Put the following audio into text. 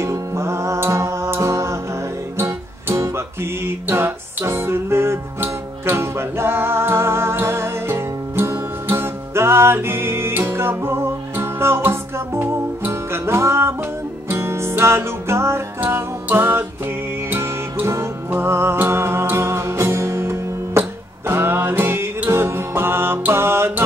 Lupay, makita sa sulud kang balay. Dali kamo, tawas kamo kanamun sa lugar kang paghigugma. Dali run mapanaw.